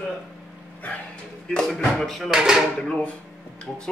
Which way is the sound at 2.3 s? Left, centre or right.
Centre.